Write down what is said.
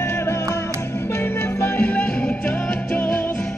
Bailen, bailen, muchachos.